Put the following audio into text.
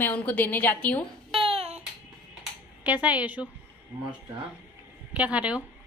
मैं उनको देने जाती हूँ। कैसा है यशु? मस्त है। क्या खा रहे हो?